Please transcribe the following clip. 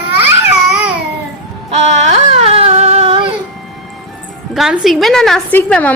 গান শিখবে না নাচ শিখবে?